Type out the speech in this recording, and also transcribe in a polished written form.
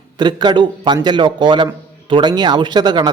തൃക്കടു, പഞ്ചലോക്കോലം തുടങ്ങിയ ഔഷധ.